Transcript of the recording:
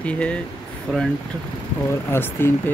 है फ्रंट और आस्तीन पे।